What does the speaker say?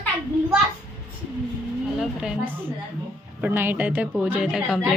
Hello friends, ఇప్పుడు night అయితే పూజ అయితే కంప్లీట్.